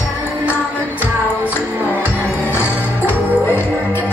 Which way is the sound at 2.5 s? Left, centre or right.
Left.